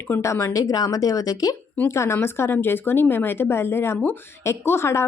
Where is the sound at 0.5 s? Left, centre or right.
Left.